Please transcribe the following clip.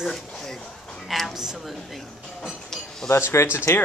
Absolutely. Well, that's great to hear.